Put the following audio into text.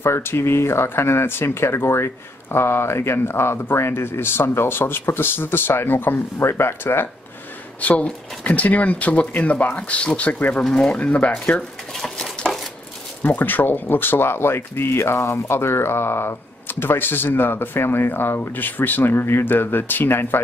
Fire TV, kind of in that same category. Again, the brand is Sunvil, so I'll just put this to the side and we'll come right back to that. So continuing to look in the box, looks like we have a remote in the back here. Remote control looks a lot like the other devices in the family. We just recently reviewed the T95